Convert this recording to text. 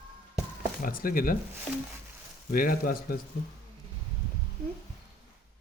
वाचलं गेलं? वेगात वाचलंस तू.